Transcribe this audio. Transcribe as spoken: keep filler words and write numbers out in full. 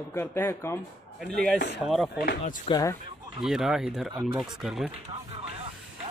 अब करते हैं काम। फाइनली गाइस हमारा फ़ोन आ चुका है, ये रहा, इधर अनबॉक्स कर रहे हैं।